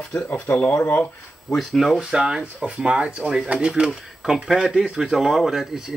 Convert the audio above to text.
of the larva with no signs of mites on it. And if you compare this with the larva that is